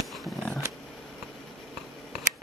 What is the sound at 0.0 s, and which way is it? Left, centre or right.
Dog, centre.